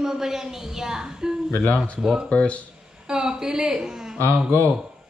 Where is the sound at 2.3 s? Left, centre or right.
Left.